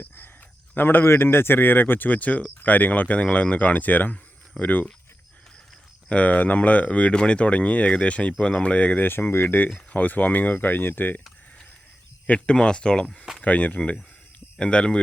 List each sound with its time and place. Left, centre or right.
0.8 s speech: left
6.1 s speech: left
12.3 s speech: centre